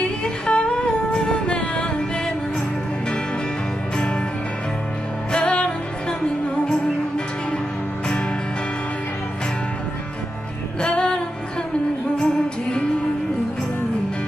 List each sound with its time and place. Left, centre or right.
0.0 s humming: left
5.3 s music: left
10.8 s music: centre